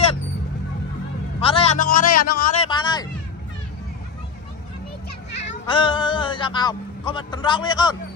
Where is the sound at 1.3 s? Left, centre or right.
Centre.